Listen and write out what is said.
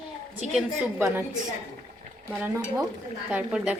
Chicken soup বানাচ্ছি, বানানো হোক তারপর।